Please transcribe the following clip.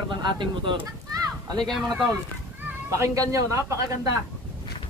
Ng ating motor. Halika kayo mga tol. Pakinggan nyo, napakaganda.